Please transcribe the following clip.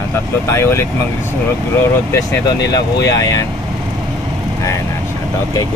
Tatlo tayo ulit mag-road test nito nila kuya. Ayan. Ayan, shout out kay